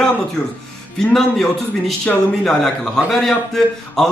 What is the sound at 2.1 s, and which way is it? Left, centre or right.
Speech, centre.